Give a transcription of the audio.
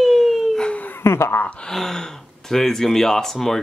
Today's gonna be awesome. We're